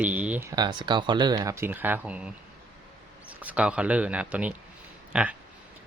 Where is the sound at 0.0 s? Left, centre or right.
Centre.